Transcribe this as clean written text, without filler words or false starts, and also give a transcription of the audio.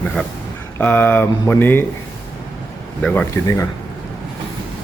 นะครับวันนี้ เดี๋ยวก่อนกินนี่ก่อน